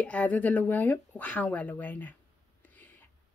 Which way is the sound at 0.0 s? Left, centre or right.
Centre.